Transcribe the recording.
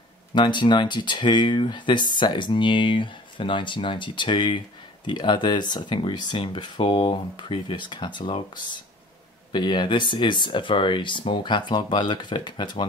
1992, this set is new for 1992. The others I think we've seen before on previous catalogues. But yeah, this is a very small catalogue by the look of it compared to ones